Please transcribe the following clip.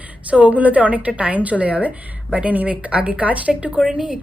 So ওগুলোতে অনেকটা time চলে যাবে। বাট এনিওয়ে, আগে কাজটা একটু করে নিই।